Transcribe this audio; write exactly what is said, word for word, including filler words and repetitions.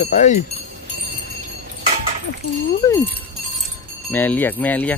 ไป แม่เรียกแม่เรียก